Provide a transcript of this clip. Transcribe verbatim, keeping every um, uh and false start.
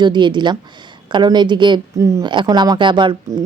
দিয়ে দিলাম, কারণ এদিকে এখন আমাকে আবার।